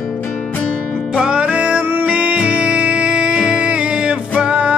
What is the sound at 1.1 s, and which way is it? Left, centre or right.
Music, right.